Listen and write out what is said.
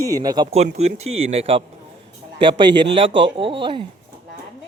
นะครับ คนพื้นที่นะครับ แต่ไปเห็นแล้วก็โอ้ย หลาน